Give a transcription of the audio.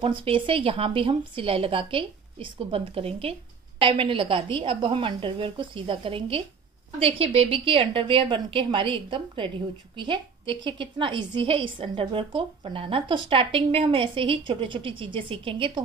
Open space है, यहाँ भी हम सिलाई लगा के इसको बंद करेंगे। सिलाई मैंने लगा दी। अब हम अंडरवियर को सीधा करेंगे। देखिए बेबी की अंडरवियर बनके हमारी एकदम रेडी हो चुकी है। देखिए कितना इजी है इस अंडरवियर को बनाना। तो स्टार्टिंग में हम ऐसे ही छोटी छोटी चीजें सीखेंगे तो।